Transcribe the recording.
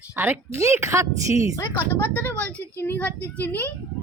আরে কি খাচ্ছিস? ওই কতবার ধরে বলছি চিনি খাচ্ছি চিনি।